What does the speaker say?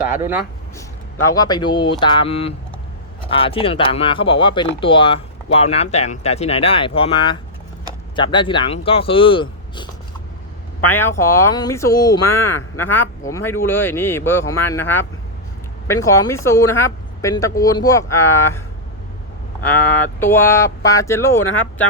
ษาดูเนาะ เราก็ไปดูตาม ที่ต่างๆมาเขาบอกว่าเป็นตัววาล์วน้ำแต่งแต่ที่ไหนได้ พอมา จับได้ทีหลังก็คือ ไปเอาของมิซูมานะครับ ผมให้ดูเลยนี่เบอร์ของมันนะครับ เป็นของมิซูนะครับ เป็นตระกูลพวก ตัวปาเจโร่นะครับจำ